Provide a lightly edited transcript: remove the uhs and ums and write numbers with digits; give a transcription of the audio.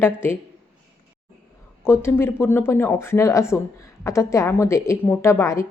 टाकते. कोथिंबीर पूर्णपणे ऑप्शनल असून आता त्यामध्ये एक मोठा बारीक.